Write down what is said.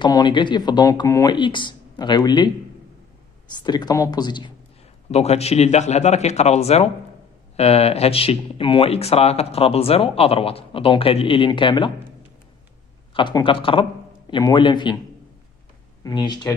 Négatif، donc moins x غيولي strictement positif. Donc هادشي اللي لداخل هذا راه كيقرب ل zéro، هادشي moins x راه كتقرب ل zéro à droite، donc هاد ال ln كاملة غتكون كتقرب ل moins l'infini. منين جبت؟